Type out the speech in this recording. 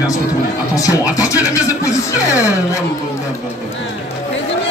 Bien se retourner. Attention, attention, il aime bien cette position.